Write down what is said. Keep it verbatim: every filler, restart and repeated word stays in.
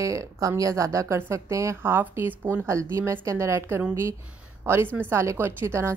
कम या ज़्यादा कर सकते हैं। हाफ़ टी स्पून हल्दी मैं इसके अंदर ऐड करूँगी और इस मसाले को अच्छी तरह।